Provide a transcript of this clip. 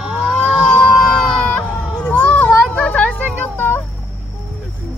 와, 완전 잘생겼다.